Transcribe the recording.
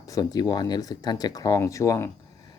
ส่วนจีวรเนี่ยรู้สึกท่านจะครองช่วง